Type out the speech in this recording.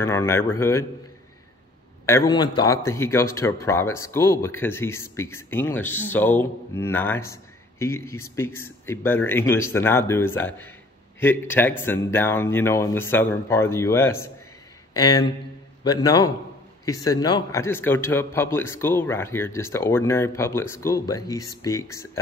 In our neighborhood, everyone thought that he goes to a private school because he speaks English so nice. He speaks a better English than I do as a hick Texan down, you know, in the southern part of the U.S. But no, he said, no, I just go to a public school right here, just an ordinary public school. But he speaks